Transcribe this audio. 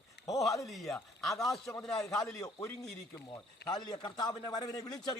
ഓ hallelujah, ആകാശം അതിനായി ഹാലലിയ ഒരുങ്ങിയിരിക്കുമ്പോൾ, ഹാലലിയ, കർത്താവിന്റെ വരവിനെ വിളിച്ചറി.